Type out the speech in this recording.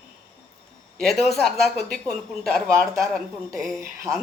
ఏదో సరదా కొద్దీ కొనుక్కుంటారు, వాడతారు అనుకుంటే.